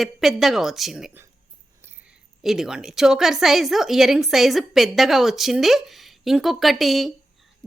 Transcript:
పెద్దగా వచ్చింది. ఇదిగోండి, choker size, ear ring size పెద్దగా వచ్చింది. ఇంకొకటి.